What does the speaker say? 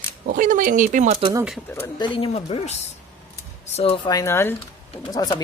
Okay naman yung ngipin, matunog. Pero ang dali niya ma-burst. So, final. Huwag mo sasabihin.